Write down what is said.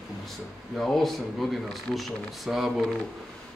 U Bruxellesu. Ja 8 godina slušam u Saboru.